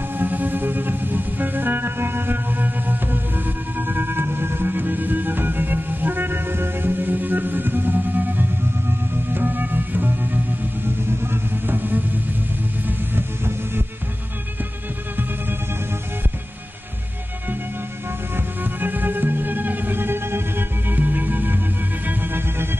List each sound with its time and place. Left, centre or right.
0.2 s music: right
18.3 s music: right